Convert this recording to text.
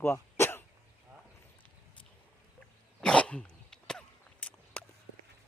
Kwa.